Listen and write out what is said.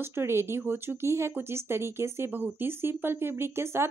Ready हो चुकी है कुछ इस तरीके से, बहुत ही सिंपल फैब्रिक के साथ।